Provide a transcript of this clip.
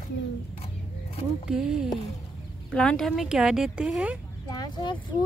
Okay, plant हमें क्या देते हैं?